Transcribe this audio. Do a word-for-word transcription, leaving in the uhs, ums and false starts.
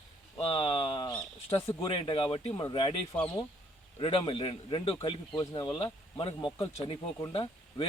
Stress గురై ఉంటాయి కాబట్టి మనం రాడిఫాము, రిడోమిల్ రెండు కలిపి పోసిన వల్ల మనకు మొక్కలు చనిపోకుండా.